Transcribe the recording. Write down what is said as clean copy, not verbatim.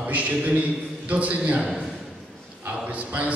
Abyście byli doceniani, aby z Państwa.